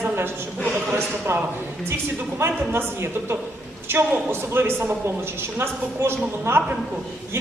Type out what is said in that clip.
Залежно, щоб було верховенство права. Ці всі документи в нас є. Тобто, в чому особливість Самопомочі? Що в нас по кожному напрямку є.